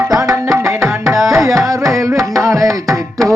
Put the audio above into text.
தானே நானா. வேல்வின் மாலை சிற்று.